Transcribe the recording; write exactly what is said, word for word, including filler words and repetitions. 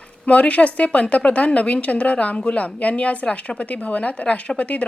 मॉरिशसचे पंतप्रधान नवीनचंद्र रामगुलाम यांनी आज राष्ट्रपती भवनात राष्ट्रपती.